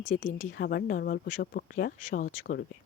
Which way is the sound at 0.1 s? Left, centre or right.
Left.